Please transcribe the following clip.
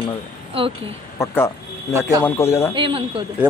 Okay. పక్కా మీ అక్క ఏమనుకోదు కదా? ఏమనుకోదు.